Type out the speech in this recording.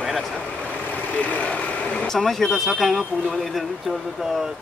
भइरहेछ। समस्या त छ, कहाँ कहाँ पुग्नु पर्छ, एकदम चोर्दो त।